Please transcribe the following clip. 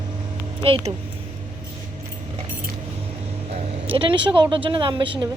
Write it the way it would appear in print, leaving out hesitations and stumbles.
এই তো, এটা নিশ্চয় কৌটোর জন্য দাম বেশি নেবে।